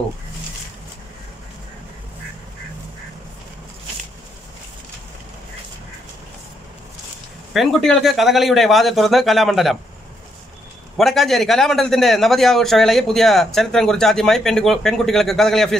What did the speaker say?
പെൺകുട്ടികൾക്ക് കഥകളിയുടെ വാതിൽ തുറന്ന് കലാമണ്ഡലം. വടക്കാഞ്ചേരി കലാമണ്ഡലത്തിന്റെ നവതി ആഘോഷവേളയിൽ പുതിയ ചരിത്രം കുറിച്ച് ആദ്യമായി പെൺകുട്ടികൾക്ക് കഥകളി.